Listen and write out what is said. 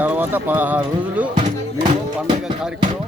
తర్వాత 16 రోజులు మేము పండగ కార్యక్రమం.